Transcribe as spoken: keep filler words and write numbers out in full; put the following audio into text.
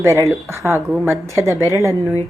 ಬೆರಳು ಹಾಗೂ ಮಧ್ಯದ ಬೆರಳನ್ನು.